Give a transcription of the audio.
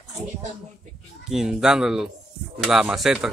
Guindándolo la maceta.